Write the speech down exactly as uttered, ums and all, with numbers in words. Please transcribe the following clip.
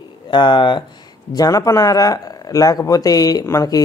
జనపనార లేకపోతే మనకి.